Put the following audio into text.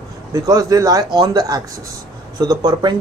Because they lie on the axis. So the perpendicular